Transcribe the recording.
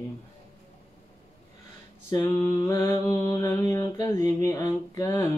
سماعون للكذب أكالون.